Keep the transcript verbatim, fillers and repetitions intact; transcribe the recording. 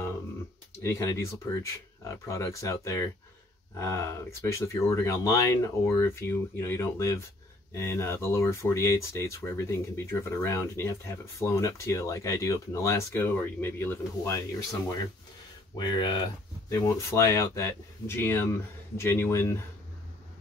Um, any kind of diesel purge uh, products out there, uh, especially if you're ordering online or if you, you know, you don't live in uh, the lower forty-eight states where everything can be driven around and you have to have it flown up to you like I do up in Alaska, or you maybe you live in Hawaii or somewhere where uh, they won't fly out that G M genuine.